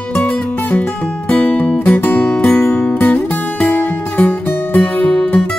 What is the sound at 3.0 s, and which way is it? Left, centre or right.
Music, left.